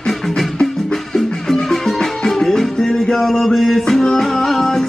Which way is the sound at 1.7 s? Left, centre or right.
Centre.